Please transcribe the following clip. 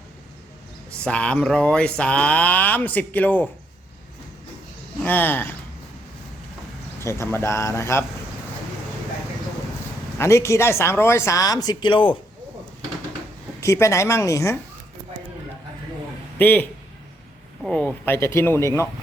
330 กิโล ใช่ธรรมดานะครับ อันนี้ขี่ได้ 330 กิโล ขี่ไปไหนมั่งนี่ฮะ ตี โอ้ ไปแต่ที่นู่นเองเนาะ